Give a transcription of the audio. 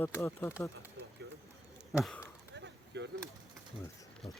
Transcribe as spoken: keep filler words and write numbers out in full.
At at at at. Gördün mü? Evet. At.